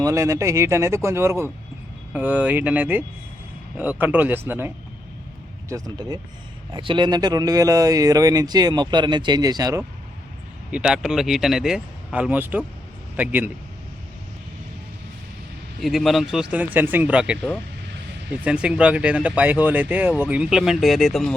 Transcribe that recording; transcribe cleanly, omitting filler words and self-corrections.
దీనివల్ల ఏంటంటే హీట్ అనేది కొంచెం వరకు హీట్ అనేది కంట్రోల్ చేస్తుందని చేస్తుంటుంది. యాక్చువల్లీ ఏంటంటే 2020 నుంచి మఫ్లర్ అనేది చేంజ్ చేశారు. ఈ ట్రాక్టర్లో హీట్ అనేది ఆల్మోస్ట్ తగ్గింది. ఇది మనం చూస్తుంది సెన్సింగ్ బ్రాకెట్. ఈ సెన్సింగ్ బ్రాకెట్ ఏంటంటే పై హోల్ అయితే ఒక ఇంప్లిమెంట్ ఏదైతే ఉందో.